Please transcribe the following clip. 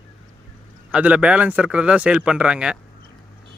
அதில் பேலன்ஸ் இருக்கிறதா சேல் பண்ணுறாங்க.